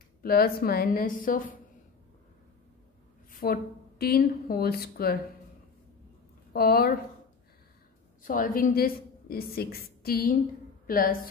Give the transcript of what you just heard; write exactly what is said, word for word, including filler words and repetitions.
plus minus of fourteen whole square, or solving this is sixteen plus.